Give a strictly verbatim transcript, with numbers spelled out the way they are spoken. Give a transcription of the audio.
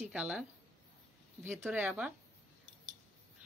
Colour, ভেতরে আবার।